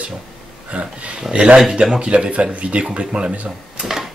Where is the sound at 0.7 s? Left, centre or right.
Right.